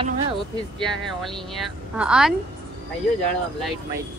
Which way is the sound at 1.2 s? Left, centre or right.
Centre.